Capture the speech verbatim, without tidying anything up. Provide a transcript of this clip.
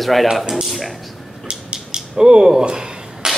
Right off in his tracks. Oh.